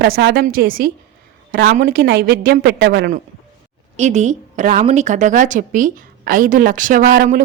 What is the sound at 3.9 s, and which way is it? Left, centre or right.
A woman's voice, right.